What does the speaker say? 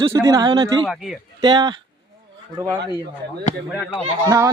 હજુ સુધી નાહ્યો નથી ત્યાં નાવા.